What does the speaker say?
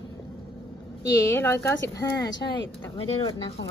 เย่195ใช่ แต่ไม่ได้ลดนะของ